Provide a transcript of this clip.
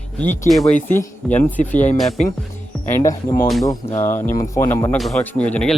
eKYC, NCPI mapping and ನಿಮ್ಮ phone ನಂಬರ್ನ ಗೃಹಲಕ್ಷ್ಮಿ ಯೋಜನೆಗೆ.